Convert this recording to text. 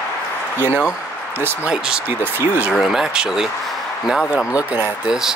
You know, this might just be the fuse room, actually. Now that I'm looking at this.